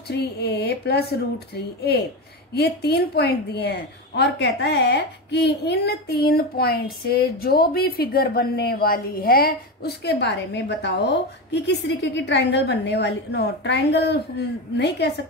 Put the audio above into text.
3a plus √3a। ये तीन point दिए हैं और कहता है कि इन तीन पॉइंट से जो भी फिगर बनने वाली है उसके बारे में बताओ कि किस तरीके की ट्रायंगल बनने वाली, नो ट्रायंगल नहीं कह सकते।